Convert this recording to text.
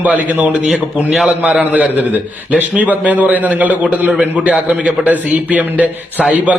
പാലിക്കുന്നതുകൊണ്ട് നീയൊക്കെ പുണ്യാളന്മാരാണെന്ന് കരുതരുത്. ലക്ഷ്മി പത്മ എന്ന് പറയുന്ന നിങ്ങളുടെ കൂട്ടത്തിൽ ഒരു പെൺകുട്ടി ആക്രമിക്കപ്പെട്ട CPM-ന്റെ സൈബർ